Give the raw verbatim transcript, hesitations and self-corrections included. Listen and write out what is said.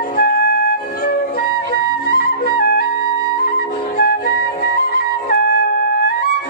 (no speech)